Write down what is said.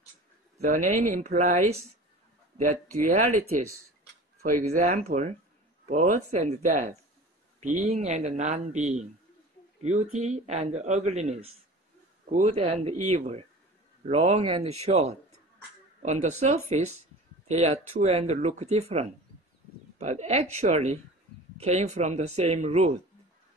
The name implies that dualities, for example, birth and death, being and non-being, beauty and ugliness, good and evil, long and short. On the surface, they are two and look different, but actually came from the same root.